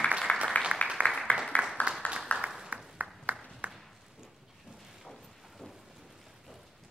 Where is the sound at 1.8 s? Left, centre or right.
Left.